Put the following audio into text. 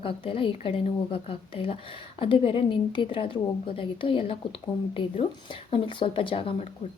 ಹೋಗೋಕ್ಕಾಗ್ತಾಯಿಲ್ಲ, ಈ ಕಡೆಯೂ ಹೋಗೋಕ್ಕಾಗ್ತಾಯಿಲ್ಲ. ಅದು ಬೇರೆ ನಿಂತಿದ್ರಾದರೂ ಹೋಗ್ಬೋದಾಗಿತ್ತು, ಎಲ್ಲ ಕುತ್ಕೊಂಡ್ಬಿಟ್ಟಿದ್ರು. ಆಮೇಲೆ ಸ್ವಲ್ಪ ಜಾಗ ಮಾಡಿಕೊಟ್ರು.